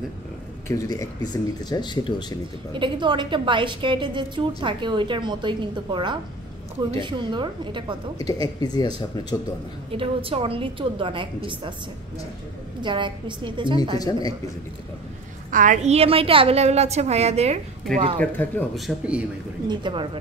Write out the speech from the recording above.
কেউ যদি এক পিসের নিতে চায় সেটাও সে নিতে পারবে। এটা কিন্তু অনেকটা 22 ক্যারেটের যে চূড় থাকে ওইটার মতোই কিন্তু করা, খুবই সুন্দর। এটা কত? এটা এক পিসই আছে আপনার 14 আনা। এটা হচ্ছে অনলি 14 আনা, এক পিস আছে। যারা এক পিস নিতে চান এক পিসে নিতে পারবেন। আর ইএমআইটা অ্যাভেলেবেল আছে ভাইয়াদের। ক্রেডিট কার্ড থাকলে অবশ্যই আপনি ইএমআই করে নিতে পারবেন।